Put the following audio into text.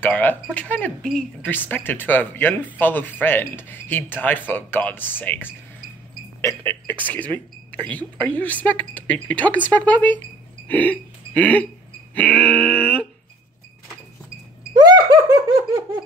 Gaara, we're trying to be respective to our young fellow friend. He died for God's sakes. Excuse me? Are you smack? Are you talking smack about me? Hmm? Hmm? Hmm?